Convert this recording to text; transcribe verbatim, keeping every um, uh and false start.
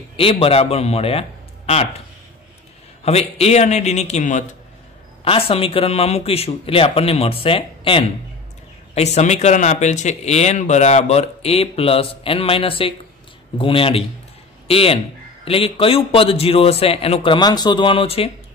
એ બરાબર મળ્યા આઠ. હવે એ અને ડીની કિંમત આ સમીકરણમાં મૂકીશું એટલે આપણને મળશે એન. અહીં સમીકરણ આપેલ છે એ એન બરાબર એ plus N minus એક ગુણ્યા D. A N એટલે કે કયું પદ જીરો હશે એનો ક્રમાંક શોધવાનો છે.